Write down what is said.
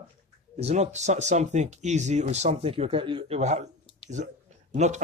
It's not something easy or something you can, is not.